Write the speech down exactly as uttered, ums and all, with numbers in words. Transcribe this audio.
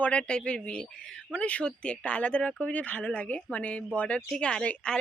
Border টাইপের বিয়ে, মানে সত্যি একটা আলাদা রকমেরই ভালো লাগে। মানে বর্ডার থেকে আরেক।